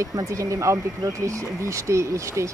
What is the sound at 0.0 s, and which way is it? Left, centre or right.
Speech, right.